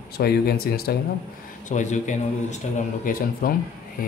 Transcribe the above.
So you can see Instagram. So as you can know your Instagram location from here.